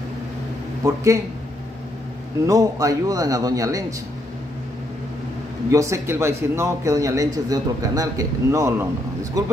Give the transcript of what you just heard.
¿Por qué no ayudan a Doña Lencha? Yo sé que él va a decir, no, que Doña Lencha es de otro canal, que no, no, no. Disculpe.